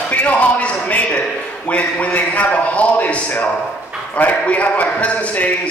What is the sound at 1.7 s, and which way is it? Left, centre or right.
A man's voice, left.